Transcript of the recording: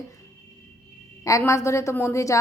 এক মাস ধরে তো মন্দিরে যাওয়া।